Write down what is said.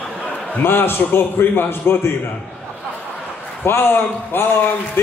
Mašo, koliko imaš godina? Hvala vam, hvala vam.